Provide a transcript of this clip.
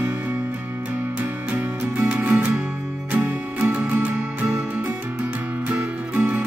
(no speech)